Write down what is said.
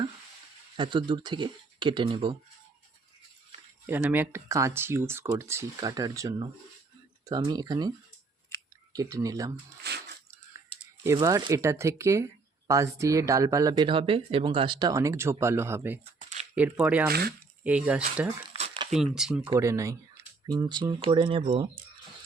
এত দূর থেকে কেটে নেব। এখানে আমি একটা কাঁচি ইউজ করছি কাটার জন্য। তো আমি এখানে কেটে নিলাম। এবার এটা থেকে পাশ দিয়ে ডালপালা বের হবে এবং গাছটা অনেক ঝোপালো হবে। এরপরে আমি এই গাছটার পিঞ্চিং করে নেই, পিঞ্চিং করে নেব।